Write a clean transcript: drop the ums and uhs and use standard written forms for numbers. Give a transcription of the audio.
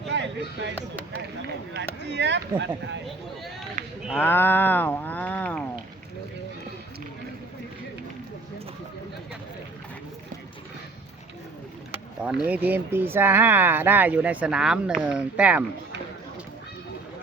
อ้าวอ้าว ตอนนี้ทีมปีซ่าห้าได้อยู่ในสนามหนึ่งแต้ม